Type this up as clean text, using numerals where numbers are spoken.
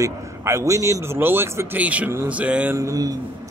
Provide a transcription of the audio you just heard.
I went in with low expectations, and